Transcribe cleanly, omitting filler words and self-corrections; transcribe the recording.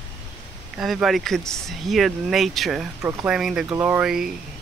Everybody could hear nature proclaiming the glory.